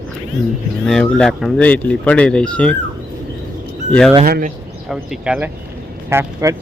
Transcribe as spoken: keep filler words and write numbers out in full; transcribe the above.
અને ઓલા કણ એટલી પડી રહી છે, એ હવે હે ને આવતીકાલે સાફ.